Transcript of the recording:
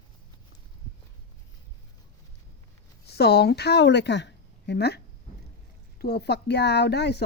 2 เท่าเลยค่ะ เห็นไหม ถั่วฝักยาวได้